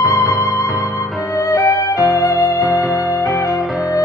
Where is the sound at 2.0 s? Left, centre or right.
Centre.